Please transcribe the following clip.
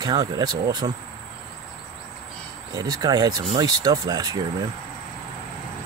Calico. That's awesome. Yeah, this guy had some nice stuff last year, man.